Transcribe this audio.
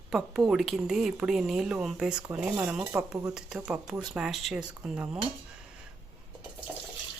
పప్పు ఉడికింది. ఇప్పుడు ఈ నీళ్లు వంపేసుకొని మనము పప్పు గుత్తితో పప్పు స్మాష్ చేసుకుందాము.